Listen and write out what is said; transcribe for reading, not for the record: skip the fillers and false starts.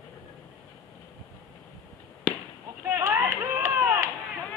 오케이.